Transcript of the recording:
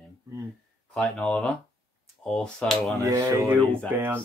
Clayton Oliver also won a shorties.